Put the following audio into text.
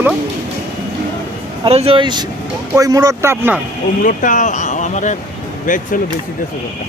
আর ওই যে ওই মুরদটা আপনার? ওই মুরদটা আমার এক ব্যাচ ছিল, বেশি দেশে।